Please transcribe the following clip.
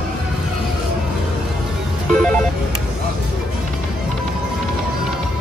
(no speech)